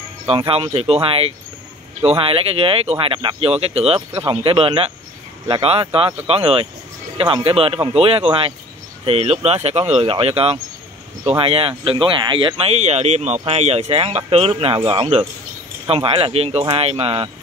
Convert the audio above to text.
Còn không thì cô hai lấy cái ghế, cô hai đập đập vô cái cửa cái phòng kế bên đó là có người. Cái phòng kế bên, cái phòng cuối á cô hai, thì lúc đó sẽ có người gọi cho con. Cô hai nha, đừng có ngại gì hết, mấy giờ đêm, 1-2 giờ sáng, bất cứ lúc nào gọi cũng được. Không phải là riêng cô hai mà.